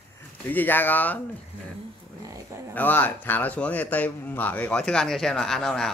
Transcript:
Đứng gì ra con? Đâu rồi, thả nó xuống thì Tây mở cái gói thức ăn cho xem là ăn không nào.